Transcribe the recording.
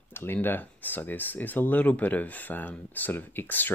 Elenda. So there's a little bit of sort of extra